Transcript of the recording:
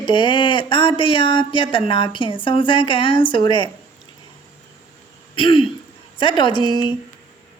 တဲ့သားတရားပြဿနာဖြင့်စုံစမ်းကံဆိုတဲ့ဇတ်တော်ကြီး။